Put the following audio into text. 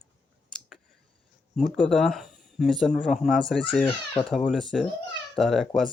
মোট কথা, মিজানুর রহমান আজহারী যে কথা বলেছে তার এক।